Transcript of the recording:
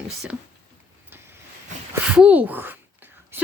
Фух.